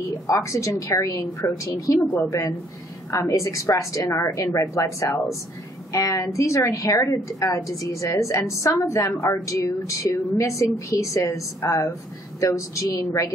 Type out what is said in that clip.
Oxygen-carrying protein hemoglobin is expressed in red blood cells. And these are inherited diseases, and some of them are due to missing pieces of those gene